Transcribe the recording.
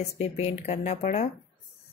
इस पर पेंट करना पड़ा।